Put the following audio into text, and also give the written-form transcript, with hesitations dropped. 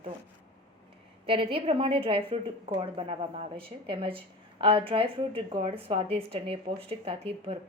હતું. ત્યારે તે પ્રમાણે ડ્રાયફ્રૂટ ગોળ બનાવવામાં આવે છે. તેમજ આ ડ્રાયફ્રૂટ ગોળ સ્વાદિષ્ટ અને પૌષ્ટિકતાથી ભરપૂર.